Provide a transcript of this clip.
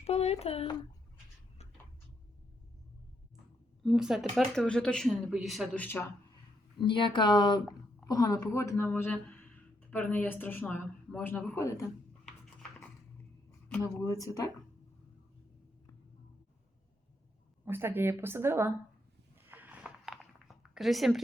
Полита. Ну все, тепер ти вже точно не боїшся доща. Ніяка погана погода нам вже тепер не є страшною. Можна виходити на вулицю, так? Ось так я її посадила. Кажи всім.